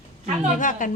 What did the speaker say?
สิพากัน